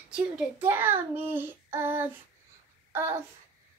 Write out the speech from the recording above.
To the down me up, up.